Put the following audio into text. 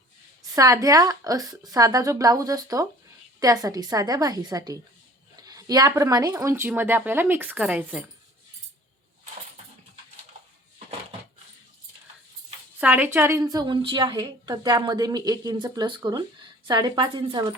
साधा जो ब्लाऊज असतो त्यासाठी, साध्या बाहीसाठी याप्रमाणे उंचीमध्ये आपल्याला मिक्स करायचं आहे. 4.5 इंच उंची आहे, तर त्यामध्ये मी 1 इंच प्लस करून 5.5 इंचावर.